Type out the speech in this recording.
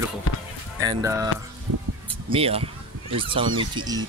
Beautiful. And Mia is telling me to eat.